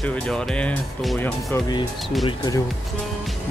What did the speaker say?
हुए जा रहे हैं। तो यहाँ का भी सूरज का जो।